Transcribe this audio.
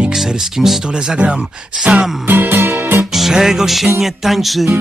Mikserskim stole zagram sam. Czego się nie tańczy?